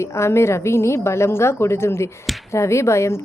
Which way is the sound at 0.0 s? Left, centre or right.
Left.